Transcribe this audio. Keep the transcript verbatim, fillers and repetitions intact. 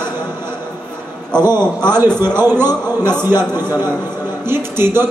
آقا اهل فرعون را نصیحت می‌کردن. یک تعداد.